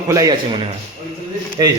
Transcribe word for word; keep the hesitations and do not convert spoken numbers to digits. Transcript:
খোলাই আছে মনে হয়। এই।